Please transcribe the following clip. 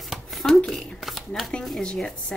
Funky. Nothing is yet said.